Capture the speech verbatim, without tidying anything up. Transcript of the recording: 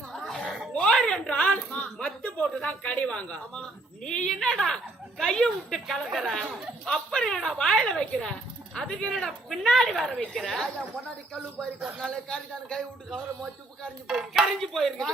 மோர் என்றால் மத்து போட்டுதான் கடிவாங்க. நீ என்னடா கையை விட்டு கலக்கிற, அப்புறம் என்னடா வாயில வைக்கிற, அதுக்கு என்னடா பின்னாடி வேற வைக்கிற? என் பொண்டாட்டி கல்லு பயிர் கொட்டினாலே கரிகான கை விட்டு கலர மொத்தி உப்பு கரைஞ்சு போயிருக்கு. கரைஞ்சு போயிருக்குது.